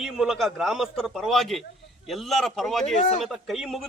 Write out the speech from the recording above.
ಈ ಮೂಲಕ ಗ್ರಾಮಸ್ಥರ ಪರವಾಗಿ, ಎಲ್ಲರ ಪರವಾಗಿ ಸಮೇತ ಕೈ ಮುಗಿದು.